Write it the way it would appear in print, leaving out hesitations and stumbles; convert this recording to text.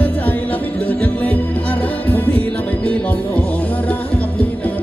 ใจละพี่เถิดยังเล็กอารักของพี่ละไม่มีหลอนโล รักกับพี่ละ